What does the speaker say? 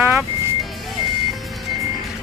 บ